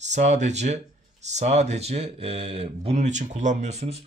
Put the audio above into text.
Sadece bunun için kullanmıyorsunuz.